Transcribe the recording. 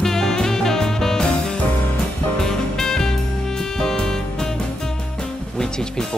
We teach people